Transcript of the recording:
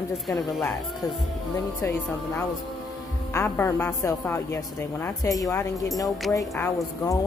I'm just going to relax because let me tell you something. I burnt myself out yesterday. When I tell you I didn't get no break, I was going.